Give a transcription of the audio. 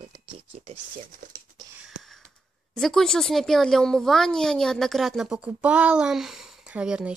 Такие какие-то все. Закончилась у меня пена для умывания, неоднократно покупала. Наверное,